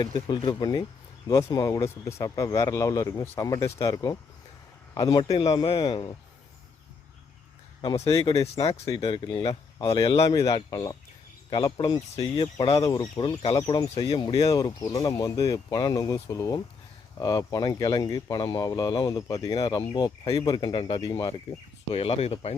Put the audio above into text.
எடுத்து ஃபில்ட்ரு பண்ணி தோசை மாவு கூட சுட்டு சாப்பிட்டா வேறு லெவலில் இருக்கும், செம்ம டேஸ்ட்டாக இருக்கும். அது மட்டும் இல்லாமல் நம்ம செய்யக்கூடிய ஸ்நாக்ஸ் ஐட்டம் இருக்குது இல்லைங்களா, அதில் எல்லாமே இதை ஆட் பண்ணலாம். கலப்படம் செய்யப்படாத ஒரு பொருள், கலப்படம் செய்ய முடியாத ஒரு பொருளை நம்ம வந்து பனை நொங்குன்னு சொல்லுவோம். பனங்கிழங்கு, பனை மாவுலலாம் வந்து பார்த்திங்கன்னா ரொம்ப ஃபைபர் கண்டென்ட் அதிகமாக இருக்குது. ஸோ எல்லோரும் இதை பயன்.